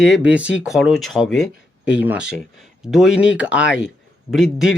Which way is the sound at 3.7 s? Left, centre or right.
Left.